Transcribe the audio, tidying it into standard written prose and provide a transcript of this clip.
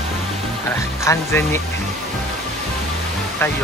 あら、完全に太陽。